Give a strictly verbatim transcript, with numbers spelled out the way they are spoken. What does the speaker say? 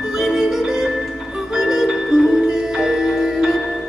(no speech)